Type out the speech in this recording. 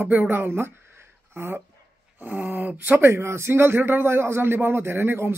90वटा हलमा सबै single theatre त अझ नेपालमा धेरै नै कम।